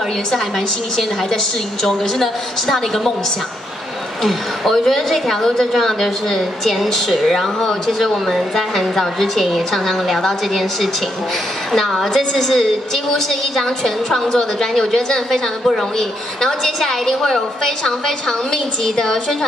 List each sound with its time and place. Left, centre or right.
1.8 s a woman's voice: centre
4.2 s a woman's voice: centre